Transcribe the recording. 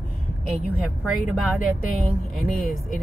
and you have prayed about that thing, and it